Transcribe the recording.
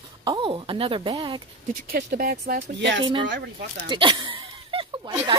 Oh, another bag. Did you catch the bags last week that came in? Yes, girl, I already bought them. Why did I